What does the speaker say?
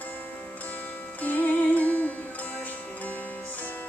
In your face.